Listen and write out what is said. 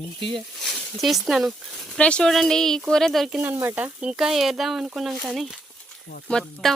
తీస్తున్నాను ఫ్రెష్. చూడండి, ఈ కూరే దొరికిందనమాట. ఇంకా ఏద్దాం అనుకున్నాం కానీ మొత్తం.